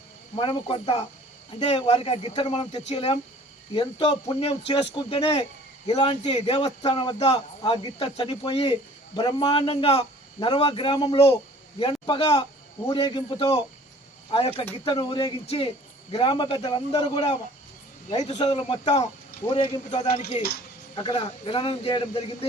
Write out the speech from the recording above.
మనము కొంత అంటే వారికి ఆ గిత్తను మనం తెచ్చిలేం. ఎంతో పుణ్యం చేసుకుంటేనే ఇలాంటి దేవస్థానం వద్ద ఆ గిత్త చనిపోయి బ్రహ్మాండంగా నర్వ గ్రామంలో ఎంపగా ఊరేగింపుతో ఆ యొక్క గిత్తను ఊరేగించి గ్రామ పెద్దలందరూ కూడా రైతు సోదరులు మొత్తం ఊరేగింపుతో దానికి అక్కడ గణనం చేయడం జరిగింది.